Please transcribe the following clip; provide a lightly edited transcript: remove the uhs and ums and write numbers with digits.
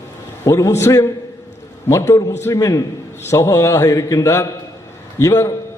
ஒரு முஸ்லிம் மற்றொரு முஸ்லிமின் சகோதரராக இருக்கின்றார். இவர்.